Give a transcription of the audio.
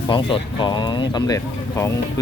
ของสดของสำเร็จของ